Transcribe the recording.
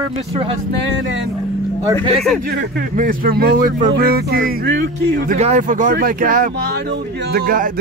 Mr. Hasnain, and our passenger, Mr. Mohit Farooqi. The guy forgot my cap. Model, yo. The